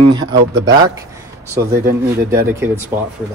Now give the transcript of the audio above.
Out the back, so they didn't need a dedicated spot for that.